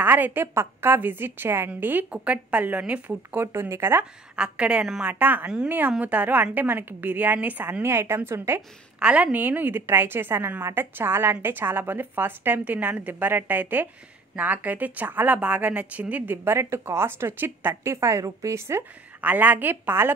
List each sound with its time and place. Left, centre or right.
0.0 s a woman's voice: right
3.3 s a woman's voice: right
4.4 s a woman's voice: centre; by 8.6 s right
9.0 s a woman's voice: right
16.5 s a woman's voice: right
19.2 s a woman's voice: right